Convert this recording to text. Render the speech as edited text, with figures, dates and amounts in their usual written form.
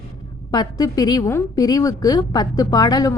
10 பிரிவும் பிரிவுக்கு 10 பாடலுமாக.